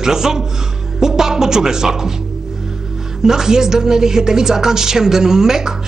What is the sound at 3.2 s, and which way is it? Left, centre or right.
A woman's voice, centre.